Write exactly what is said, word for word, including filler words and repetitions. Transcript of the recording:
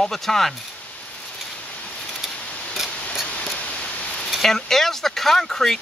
All the time. And as the concrete